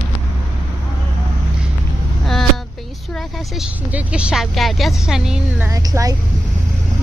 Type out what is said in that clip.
به این صورت هستش. اینجا دیگه شبگردی هستش، یعنی night life.